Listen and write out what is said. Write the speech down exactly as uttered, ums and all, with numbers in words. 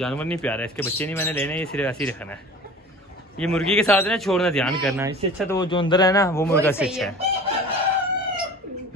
जानवर नहीं प्यारा है, इसके बच्चे नहीं मैंने लेने, ये सिर्फ ऐसे ही रखना है। ये मुर्गी के साथ ना छोड़ना, ध्यान करना। इससे अच्छा तो वो जो अंदर है ना, वो मुर्गा से अच्छा है।